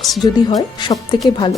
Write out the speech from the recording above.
যদি হয় সব থেকে ভালো।